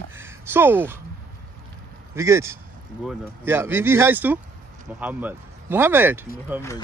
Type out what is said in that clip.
So, wie geht's? Gut. Ja, wie heißt du? Mohammed. Mohammed. Mohammed.